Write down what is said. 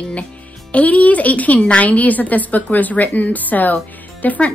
1880s, 1890s that this book was written, so different